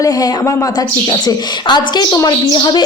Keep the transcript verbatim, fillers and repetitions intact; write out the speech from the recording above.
হ্যাঁ, আমার মাথা ঠিক আছে, আজকেই তোমার বিয়ে হবে।